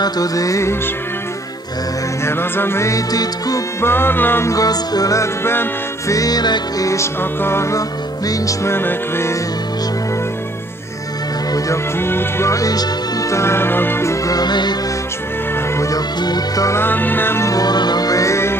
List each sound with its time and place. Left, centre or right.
0.0 s music: left
2.2 s music: left
3.8 s music: left
4.5 s music: left
6.1 s music: left
6.9 s music: left
8.3 s music: left
8.7 s music: left
12.0 s music: left
13.3 s music: left
14.2 s music: left
16.2 s music: left
16.7 s music: left
17.5 s music: left